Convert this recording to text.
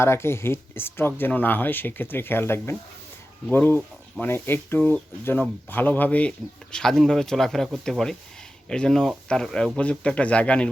রাখে, heat stroke যেন না হয় সেক্ষেত্রে খেয়াল রাখবেন। গরু মানে একটু যেন ভালোভাবে স্বাধীনভাবে চলাফেরা করতে পারে, এর জন্য তার উপযুক্ত একটা জায়গা।